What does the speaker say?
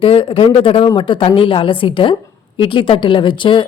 2 தடவை மட்டும் தண்ணியில் அலசிட்டு இட்லி தட்டில் வச்சு.